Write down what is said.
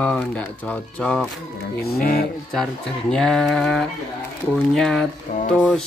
Oh, ndak cocok. Ini chargernya punya Tos.